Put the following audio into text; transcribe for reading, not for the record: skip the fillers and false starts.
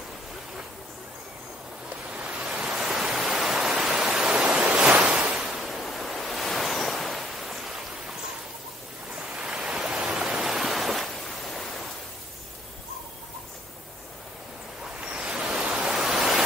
(no speech)